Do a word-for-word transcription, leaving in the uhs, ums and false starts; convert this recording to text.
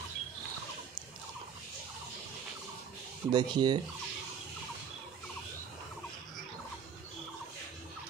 देखिए।